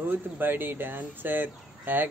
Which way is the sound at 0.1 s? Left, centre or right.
Right.